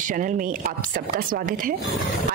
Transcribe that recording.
Channel में आप सबका स्वागत है।